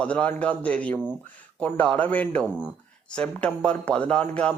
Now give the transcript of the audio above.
14ஆம் தேதியும் கொண்டாட வேண்டும். செப்டம்பர் 14ஆம்.